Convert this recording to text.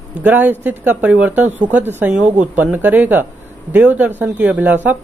ग्रह स्थिति का परिवर्तन सुखद संयोग उत्पन्न करेगा। देव दर्शन की अभिलाषा।